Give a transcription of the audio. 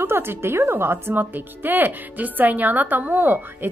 たちっていうのが集まってきて、実際にあなたも、